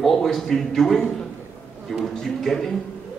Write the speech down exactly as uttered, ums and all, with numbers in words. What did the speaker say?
Always been doing, you will keep getting.